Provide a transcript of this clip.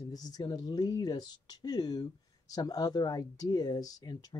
And this is going to lead us to some other ideas in terms.